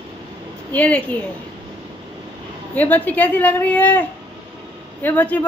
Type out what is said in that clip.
ये देखिए, ये बच्ची कैसी लग रही है? ये बच्ची।